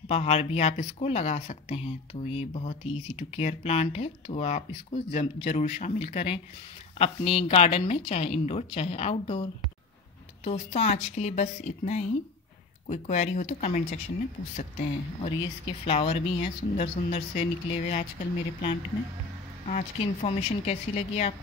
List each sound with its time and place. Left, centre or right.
0.1 s speech: left
19.7 s speech: left